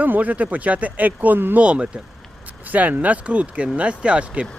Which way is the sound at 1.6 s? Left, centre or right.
Centre.